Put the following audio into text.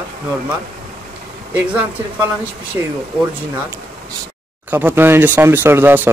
Normal. Egzantrik falan hiçbir şey yok. Orijinal. Kapatmadan önce son bir soru daha sor.